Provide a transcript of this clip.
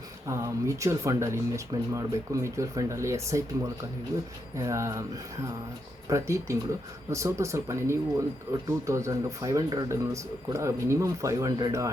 Mutual ಫಂಡಲ್ಲಿ investment ಮಾಡಬೇಕು. Mutual ಫಂಡಲ್ಲಿ SIP ಮೂಲಕ ನೀವು ಪ್ರತಿ ತಿಂಗಳು ಸ್ವಲ್ಪ ಸ್ವಲ್ಪನೇ ನೀವು ಒಂದು 2500ನ್ನು ಕೂಡ ಮಿನಿಮಮ್ 500.